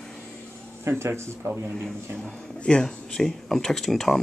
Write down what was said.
Her text is probably going to be in the camera. Yeah, see? I'm texting Tom.